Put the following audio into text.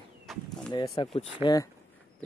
ऐसा कुछ है।